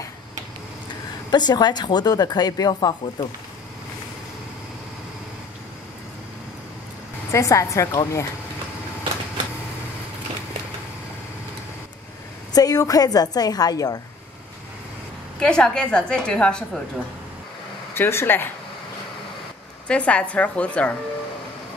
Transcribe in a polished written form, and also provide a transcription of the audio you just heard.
不喜欢吃红豆的可以不要放红豆。再撒一层高面，再用筷子蘸一下盐儿，盖上盖子，再蒸上10分钟，蒸出来，再撒一层红枣。